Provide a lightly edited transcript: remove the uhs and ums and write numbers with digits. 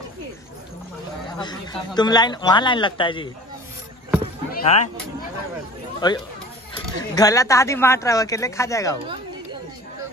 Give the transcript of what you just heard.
तुम लाइन वहाँ लाइन लगता है जी। हाँ गलत आदमी मार रहा है, अकेले खा जाएगा वो।